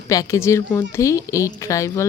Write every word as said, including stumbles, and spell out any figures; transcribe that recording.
প্যাকেজের মধ্যেই এই ট্রাইবাল।